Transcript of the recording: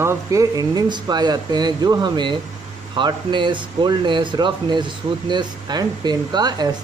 Nerve के endings पाए जाते हैं जो हमें hotness, coldness, roughness, smoothness and pain का।